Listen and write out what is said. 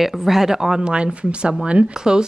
Read online from someone. Closed